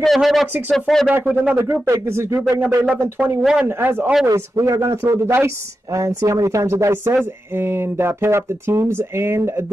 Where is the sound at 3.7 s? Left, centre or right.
Right.